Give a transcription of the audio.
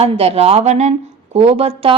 அந்த ராவணன் கோபத்தால்.